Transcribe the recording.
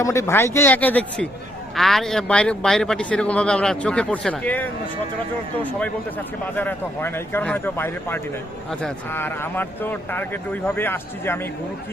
মোটামুটি ভাইকেই একে দেখছি, আর বাইরে বাইরে পার্টি সেরকম ভাবে আমরা চোখে পড়ছে না। আজকে সচরাচর তো সবাই বলতেছে আজকে বাজার এত হয় না, এই কারণে হয়তো বাইরে পার্টি নাই। আচ্ছা আচ্ছা। আর আমার তো টার্গেট ওইভাবে আসছি যে আমি গরু।